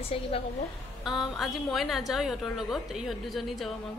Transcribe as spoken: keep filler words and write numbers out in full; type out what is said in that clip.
কিবা ক'ব? আজি মই নাযাওঁ ইহঁতৰ লগত, ইহঁত দুজনী যাব। মই।